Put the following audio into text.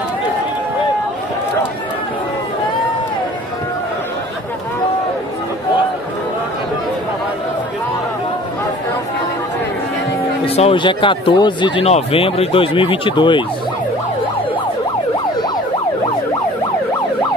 Pessoal, hoje é 14 de novembro de 2022.